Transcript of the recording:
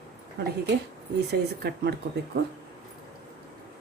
ನೋಡಿ, ಹೀಗೆ ಈ ಸೈಜ್ ಕಟ್ ಮಾಡ್ಕೋಬೇಕು.